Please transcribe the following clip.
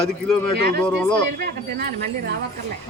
10 కిలోమీటర్ల దూరంలో. అక్కడ తినాలి, మళ్ళీ రావక్కర్లే.